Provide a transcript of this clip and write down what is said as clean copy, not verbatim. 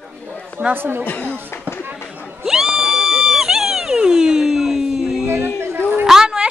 Nossa, meu... Ah, não é.